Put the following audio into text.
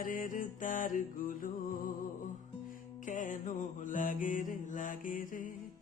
তারগুলো কেন লাগে রে লাগে রে।